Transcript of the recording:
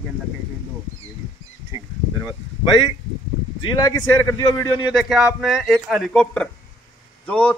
के अंदर के दो। ठीक, धन्यवाद भाई। जी लाइक शेयर कर दियो वीडियो नहीं देखा आपने एक हेलीकॉप्टर जो।